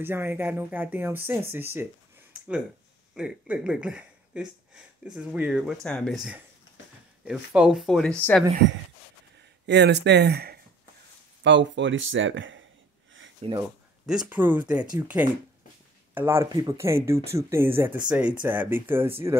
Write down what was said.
Y'all ain't got no goddamn sense and shit. Look, look, look, look, look. This is weird. What time is it? It's 4:47. You understand? 4:47. You know, this proves that you can't, a lot of people can't do two things at the same time because, you know,